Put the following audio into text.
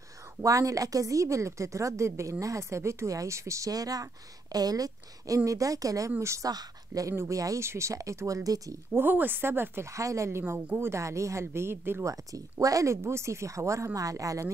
وعن الأكاذيب اللي بتتردد بأنها سابته يعيش في الشارع، قالت إن ده كلام مش صح، لأنه بيعيش في شقة والدتي وهو السبب في الحالة اللي موجود عليها البيت دلوقتي. وقالت بوسي في حوارها مع الإعلامية.